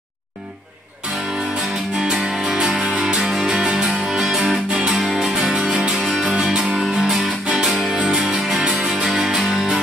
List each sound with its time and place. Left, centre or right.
2.0 s music: centre